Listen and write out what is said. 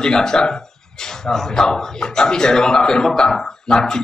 Ngajak tauhid. Tapi dari wong kafir Mekah, Nabi.